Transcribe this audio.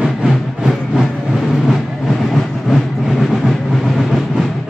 (no speech)